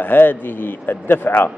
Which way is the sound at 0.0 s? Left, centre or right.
Left.